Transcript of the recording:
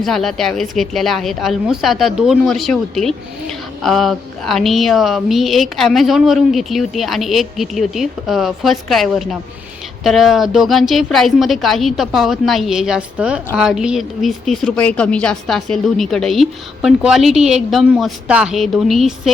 झाला त्यावेळेस घेतलेल्या आहेत. ऑलमोस्ट आता 2 वर्ष होतील. आणि मी एक ॲमेझॉनवरून घेतली होती आणि एक घेतली होती फर्स्ट क्रायवरनं. तर दोघांच्याही प्राईजमध्ये काही तफावत नाही आहे जास्त. हार्डली 20-30 रुपये कमी जास्त असेल दोन्हीकडेही, पण क्वालिटी एकदम मस्त आहे दोन्ही.